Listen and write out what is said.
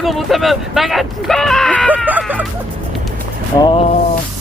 이거 못하면 나가 죽어! 아.